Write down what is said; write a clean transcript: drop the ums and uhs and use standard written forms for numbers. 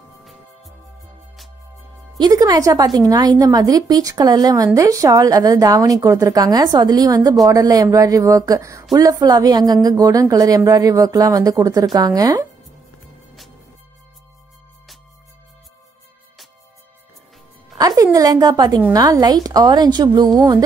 இதுக்கு மேட்சா பாத்தீங்கன்னா இந்த மாதிரி பீச் கலர்ல வந்து ஷால், அதாவது தாவணி கொடுத்துருக்காங்க. ஸோ அதுலயும் வந்து பார்டர்ல எம்ப்ராய்டரி ஒர்க், உள்ள ஃபுல்லாவே அங்கங்க golden colour embroidery ஒர்க்லாம் வந்து கொடுத்துருக்காங்க. அடுத்து இந்த லெஹங்கா பாத்தீங்கன்னா லைட் ஆரஞ்சும் ப்ளூவும் வந்து